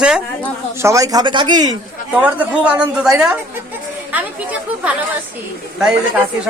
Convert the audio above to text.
সবাই খাবে। কাকি, তোমার তো খুব আনন্দ, তাই না? আমি পিঠে খুব ভালোবাসি। তাই এই যে কাকি।